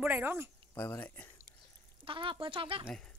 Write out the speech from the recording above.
บ่ได้ดอกนี่ ปล่อยบ่ได้ ตาเปิดช่องกัน ไป